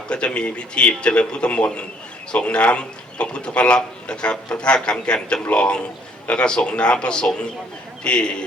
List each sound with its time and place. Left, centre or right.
0.1 s speech: left